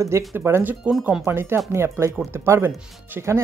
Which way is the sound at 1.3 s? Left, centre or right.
Right.